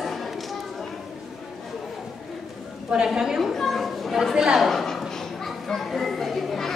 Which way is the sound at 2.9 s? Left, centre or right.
Centre.